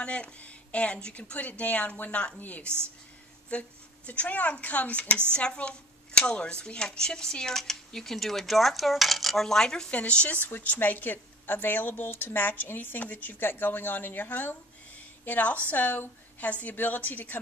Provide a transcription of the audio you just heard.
On it, and you can put it down when not in use. The TrayArm comes in several colors. We have chips here. You can do a darker or lighter finishes, which make it available to match anything that you've got going on in your home. It also has the ability to come